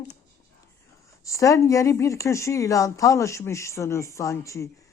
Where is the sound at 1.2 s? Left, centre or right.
Centre.